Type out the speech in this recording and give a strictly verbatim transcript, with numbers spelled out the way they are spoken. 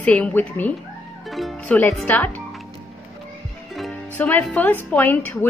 Same with me. So let's start. So my first point would